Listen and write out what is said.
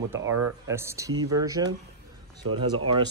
With the RST version. So it has a